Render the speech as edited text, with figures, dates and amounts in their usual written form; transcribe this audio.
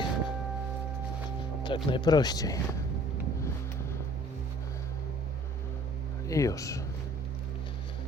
Tak najprościej. I już.